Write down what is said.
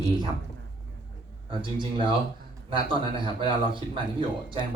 ครับ จริง ๆ แล้วณตอนนั้นนะครับเวลาเราคิดมาที่พี่โอแจ้ง